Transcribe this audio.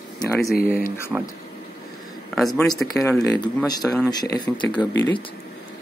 נראה לי זה יהיה נחמד. אז בואו נסתכל על דוגמה שתראה לנו ש-f אינטגרבילית.